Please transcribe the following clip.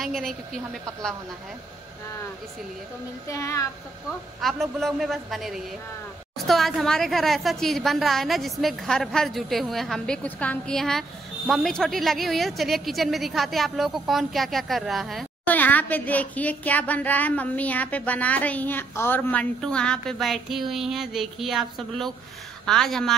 खाएंगे नहीं क्योंकि हमें पतला होना है। हाँ, इसीलिए। तो मिलते हैं आप सबको, आप लोग ब्लॉग में बस बने रहिए। हाँ। दोस्तों आज हमारे घर ऐसा चीज बन रहा है ना जिसमें घर भर जुटे हुए हैं। हम भी कुछ काम किए हैं, मम्मी छोटी लगी हुई है। चलिए किचन में दिखाते हैं आप लोगों को कौन क्या क्या कर रहा है। तो यहाँ पे देखिए क्या बन रहा है, मम्मी यहाँ पे बना रही हैं और मंटू यहाँ पे बैठी हुई हैं। देखिए आप सब लोग, आज हमारे।